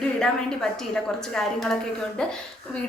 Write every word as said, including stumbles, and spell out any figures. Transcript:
ഇടാൻ വേണ്ടി പറ്റിയില്ല, കുറച്ച് കാര്യങ്ങളൊക്കെ ഉണ്ട്.